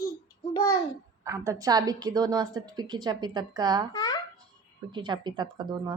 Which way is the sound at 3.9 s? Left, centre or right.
Centre.